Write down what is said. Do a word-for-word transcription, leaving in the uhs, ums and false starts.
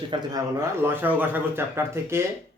শিক্ষার্থী ভাই বোনেরা, লসাগু গসাগু চ্যাপ্টার থেকে।